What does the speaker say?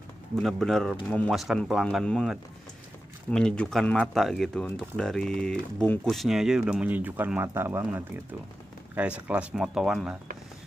Bener-bener memuaskan pelanggan banget, menyejukkan mata gitu. Untuk dari bungkusnya aja udah menyejukkan mata banget gitu, kayak sekelas motoan lah.